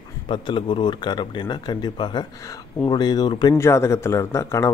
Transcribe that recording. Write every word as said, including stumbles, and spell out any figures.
பத்தில் குரு இருக்கார் அப்படின்னா கண்டிப்பாக உங்களுடைய இது ஒரு பெண் ஜாதகத்தில் இருந்தால் கணவர்.